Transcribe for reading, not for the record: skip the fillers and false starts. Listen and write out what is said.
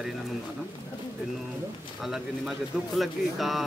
ननोम बअदम। इन्नु आलर गे निमा गे दुख लग्गी का।